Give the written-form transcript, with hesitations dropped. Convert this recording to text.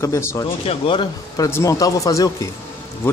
Cabeçote. Então aqui agora, para desmontar, eu vou fazer o quê? Vou